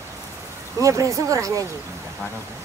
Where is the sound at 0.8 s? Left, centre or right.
Right.